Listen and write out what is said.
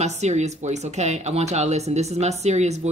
My serious voice, okay? I want y'all to listen. This is my serious voice.